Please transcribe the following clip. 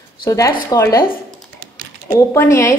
So that's called as OpenAI.